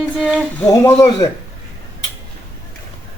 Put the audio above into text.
যে বহু মজা হয়েছে।